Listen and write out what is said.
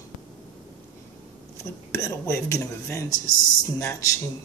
What better way of getting revenge is snatching